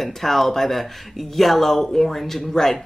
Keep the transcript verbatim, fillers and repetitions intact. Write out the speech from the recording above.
Tell by the yellow, orange, and red.